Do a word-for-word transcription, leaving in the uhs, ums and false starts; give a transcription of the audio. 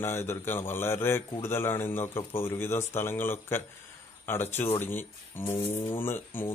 എതിർക്കുക വളരെ കൂടുതലാണ് ഇന്നൊക്കെ. ഇപ്പോൾ ഒരുവിധം സ്ഥലങ്ങളൊക്കെ അടച്ചു തുടങ്ങി. മൂന്ന് മൂന്ന്.